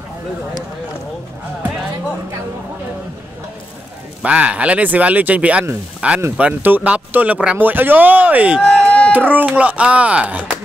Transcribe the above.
បាទឥឡូវនេះសេវាលើកចេញពីអិនបន្ទុ10ទល់នឹង6អាយយទ្រូងល្អ។